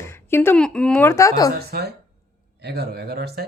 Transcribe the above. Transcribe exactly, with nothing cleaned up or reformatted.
কিন্তু মোর তাও তো পাঁচ আর ছয় এগারো, এগারো আর ছয়।